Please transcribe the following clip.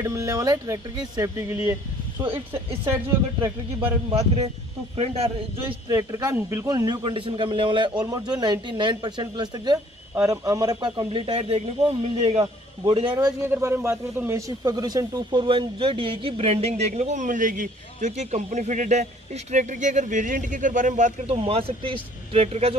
मिलने वाला है ट्रैक्टर की सेफ्टी के लिए। सो इस साइड जो अगर ट्रैक्टर के बारे में बात करें तो फ्रंट जो इस ट्रैक्टर का बिल्कुल न्यू कंडीशन का मिलने वाला है। ऑलमोस्ट जो 99% प्लस तक जो और हमारे आपका कंप्लीट टायर देखने को मिल जाएगा। Body line wise की अगर बारे में बात करें तो मेसी फर्ग्यूसन 241 जो DI की ब्रांडिंग देखने को मिल जाएगी, जो कि कंपनी फिटेड है। इस ट्रैक्टर की अगर वेरिएंट के अगर बारे में बात करें तो मान सकते हैं इस ट्रैक्टर का जो।